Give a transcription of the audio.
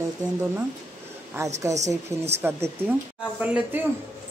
होते हैं दोनों। आज का ऐसे ही फिनिश कर देती हूँ, साफ कर लेती हूँ।